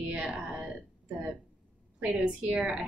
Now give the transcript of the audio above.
The Play-Dohs here. I